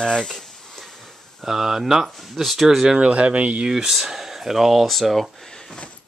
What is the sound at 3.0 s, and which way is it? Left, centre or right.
Speech, right.